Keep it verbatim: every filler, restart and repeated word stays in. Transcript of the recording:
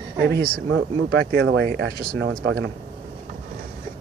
Maybe he's move, move back the other way, Asher, so no one's bugging him.